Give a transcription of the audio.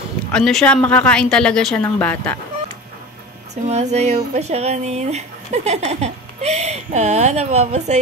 Ano siya, makakain talaga siya ng bata. Sumasayaw pa siya kanina. Ah, napapasayaw.